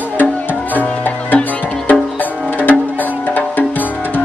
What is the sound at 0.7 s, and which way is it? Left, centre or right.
Music, left.